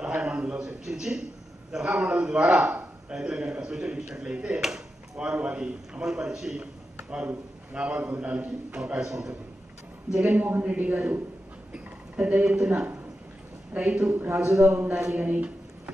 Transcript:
సలహా మండలిలో చర్చించి సలహా మండలి ద్వారా రైతులు కనుక సూచనలు ఇచ్చినట్లయితే వారు అది అమలుపరిచి వారు లాభాలు పొందడానికి అవకాశం ఉంటుంది. జగన్మోహన్ రెడ్డి గారు పెద్ద ఎత్తున రైతు రాజుగా ఉండాలి అని.